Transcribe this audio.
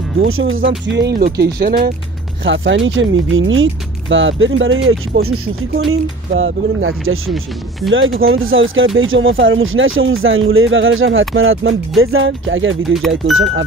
دوشو بسازم توی این location خفنی که می‌بینید و بریم برای اکیپ باشون شوخی کنیم و ببینیم نتیجه‌ش چی می‌شه دیگه. like و کامنت و subscribe به هیچ عنوان فراموش نشه. اون زنگوله بغلش هم حتما حتما بزن که اگر ویدیو جدید گذاشتم.